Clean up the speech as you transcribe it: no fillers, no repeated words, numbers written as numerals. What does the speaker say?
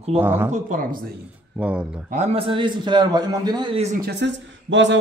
Quloqlarni qo'yib boramiz degan. Bo'ldi. Ha, masalan, rezinkalar bor. Imom degan rezinkasiz ba'zi.